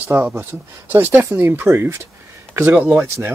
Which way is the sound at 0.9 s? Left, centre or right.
Right.